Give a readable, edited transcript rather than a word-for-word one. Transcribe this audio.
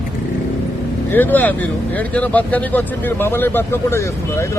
ఏదో మీరు ఏడికైనా బతకనీకి వచ్చి మీరు మమ్మల్ని బతకకుండా చేస్తున్నారు. హైదరాబాద్.